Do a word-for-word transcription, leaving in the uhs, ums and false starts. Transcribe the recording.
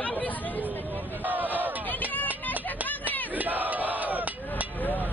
Indian National Congress.